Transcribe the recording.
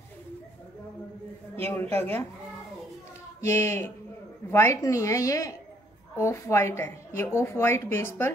ये उल्टा गया, ये वाइट नहीं है, ये ऑफ वाइट है। ये off white base पर।